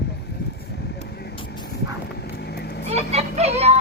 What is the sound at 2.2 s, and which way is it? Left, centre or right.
Vehicle, left.